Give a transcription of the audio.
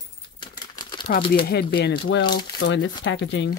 Probably a headband as well. So in this packaging,